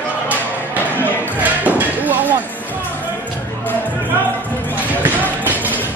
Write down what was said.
Ooh, I want it.